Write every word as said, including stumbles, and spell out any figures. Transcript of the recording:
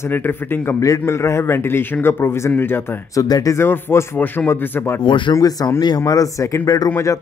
Sanitary fitting complete मिल रहा है, ventilation का प्रोविजन मिल जाता है। So that is our first washroom of this apartment. Washroom के सामने हमारा सेकंड बेडरूम आ जाता।